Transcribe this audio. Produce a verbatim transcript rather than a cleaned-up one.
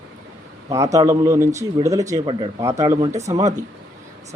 పాతాళంలో నుంచి విడుదల చేయబడ్డాడు. పాతాళం అంటే సమాధి.